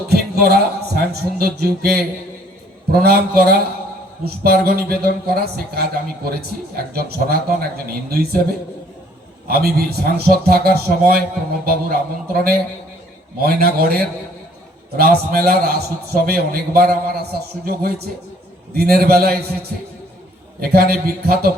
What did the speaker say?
প্রদক্ষিণ করা, শ্যামসুন্দরজিউকে প্রণাম করা, পুষ্পার্ঘ নিবেদন করা, সে কাজ আমি করেছি একজন সনাতন, একজন হিন্দু হিসেবে। আমি সাংসদ থাকার সময় প্রণববাবুর আমন্ত্রণে ময়নাগড়ের রাসমেলা, রাস উৎসবে অনেকবার আমার আসার সুযোগ হয়েছে। দিনের বেলা এসেছি। এখানে বিখ্যাত।